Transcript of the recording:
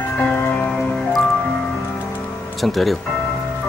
ちゃんとやれよ。